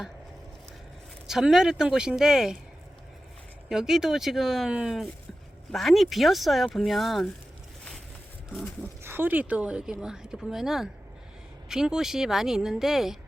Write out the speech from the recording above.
전멸했던 곳인데 여기도 지금 많이 비었어요. 보면 뭐 풀이 또 여기 뭐 이렇게 보면은 빈 곳이 많이 있는데.